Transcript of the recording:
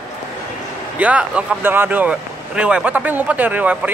Dia lengkap dengan rear wiper, tapi ngumpet ya rear wipernya.